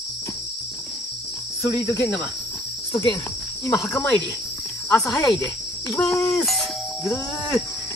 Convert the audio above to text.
ストリートけん玉、ストケン、今墓参り。朝早いで。行きまーす。ぐー。